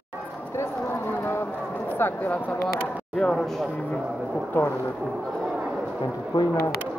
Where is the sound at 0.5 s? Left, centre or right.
Left.